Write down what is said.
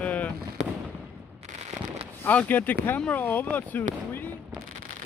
I'll get the camera over to Sweetie.